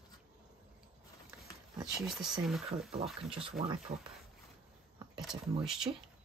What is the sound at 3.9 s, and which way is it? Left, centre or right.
Speech, right.